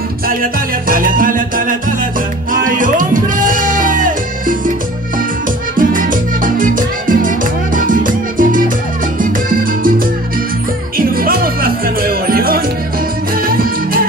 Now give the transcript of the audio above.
Talia, talia, talia, talia, talia, talia, talia. ¡Ay, hombre! Y nos vamos hasta Nuevo León.